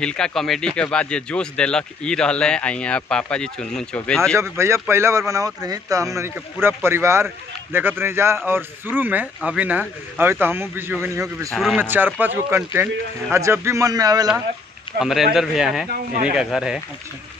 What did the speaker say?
पहिलका कॉमेडी के बाद जे जोश देलक ई रहले आ यहाँ पापा जी चुनमुन चौबे जी। हाँ, जब भैया पहला बार बनावत रही तो हमनी के पूरा परिवार देखत रही जा। और शुरू में अभी ना, अभी तो हमहू बिजी हो गनी हो कि शुरू में 4-5 गो कंटेंट, आ जब भी मन में आवेला। अमरेंद्र भैया हैं, इन्हीं का घर है।